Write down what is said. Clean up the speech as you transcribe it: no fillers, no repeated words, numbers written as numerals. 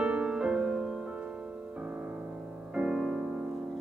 (no speech)